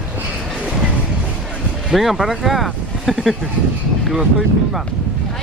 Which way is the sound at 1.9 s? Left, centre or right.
Centre.